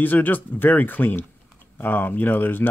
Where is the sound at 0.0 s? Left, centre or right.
Left.